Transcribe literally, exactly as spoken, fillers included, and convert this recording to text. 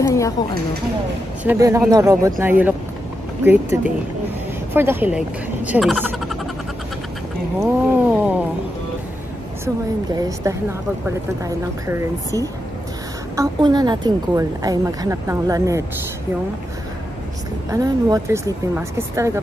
Niya akong ano, sinabihan ako ng robot na you look great today. For the kilig. Charis. Oh. So ngayon guys, dahil nakapagpalit na tayo ng currency, ang una nating goal ay maghanap ng Laneige, yung ano yun, water sleeping mask. Kasi talaga.